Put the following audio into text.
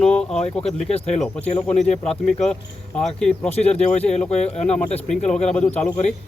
એક વખત લીકેજ થયેલો, પછી એ લોકોની જે પ્રાથમિક આખી પ્રોસિજર જે હોય છે, એ લોકોએ એના માટે સ્પ્રિંકલ વગેરે બધું ચાલુ કરી.